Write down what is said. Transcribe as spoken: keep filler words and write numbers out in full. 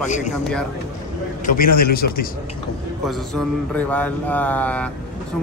¿Para qué cambiar? ¿Qué opinas de Luis Ortiz? Pues es un rival, uh, es un